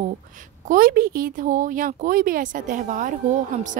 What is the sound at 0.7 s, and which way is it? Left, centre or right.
Speech, right.